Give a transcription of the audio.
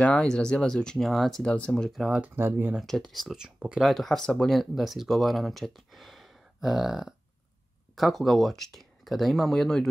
Džaiz, razilaze učenjaci da li se može kratiti na dvije, na četiri, slično. Po kirajetu Hafsa bolje da se izgovara na četiri. Kako ga uočiti? Kada imamo jednoj